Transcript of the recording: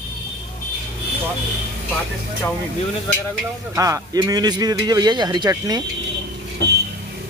स्वादिष्ट चाउमीन। म्यूनिस वगैरह भी लाऊं सर? हाँ, ये म्यूनिस भी दे दीजिए भैया, ये हरी चटनी।